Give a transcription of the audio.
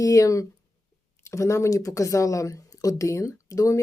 І вона мені показала один домик.